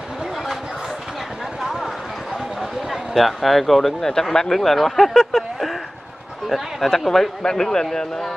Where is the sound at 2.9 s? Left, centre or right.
Centre.